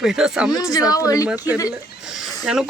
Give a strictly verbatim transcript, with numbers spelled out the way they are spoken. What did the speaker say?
போய் தான் சமைச்சு சாப்பிடணுமா தெரியல. எனக்கு.